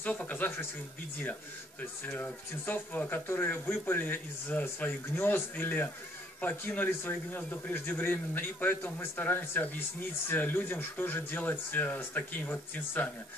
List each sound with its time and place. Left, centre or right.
0.0 s a man's voice: centre
1.8 s a man's voice: left